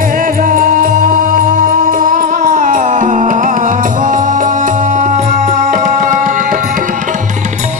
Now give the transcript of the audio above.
Ram.